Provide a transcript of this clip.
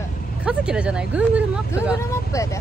カズキラじゃない、Google マップが。 Google マップやで。